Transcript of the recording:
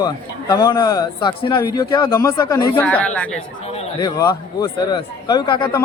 તમને સાક્ષીના વિડીયો કેવા ગમે છે કે નહીં ગમતા? લાગે છે. અરે વાહ, બહુ સરસ. કયું કાકા?